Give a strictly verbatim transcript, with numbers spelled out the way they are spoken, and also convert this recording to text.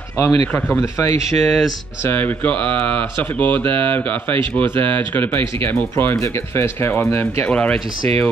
I'm gonna crack on with the fascias. So we've got our soffit board there, we've got our fascia boards there. Just got to basically get them all primed up, get the first coat on them, get all our edges sealed.